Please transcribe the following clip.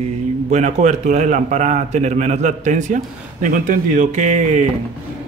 Buena cobertura de LAN para tener menos latencia. Tengo entendido que